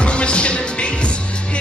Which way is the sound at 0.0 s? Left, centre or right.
Left.